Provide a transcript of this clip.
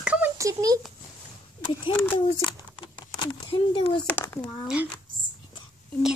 Come on, Kidney. Pretend there was a clown.